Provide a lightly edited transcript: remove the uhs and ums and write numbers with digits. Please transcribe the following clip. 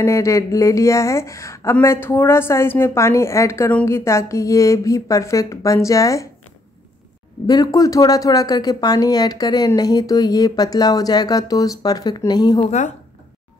मैंने रेड ले लिया है। अब मैं थोड़ा सा इसमें पानी ऐड करूँगी ताकि ये भी परफेक्ट बन जाए। बिल्कुल थोड़ा थोड़ा करके पानी ऐड करें, नहीं तो ये पतला हो जाएगा तो परफेक्ट नहीं होगा।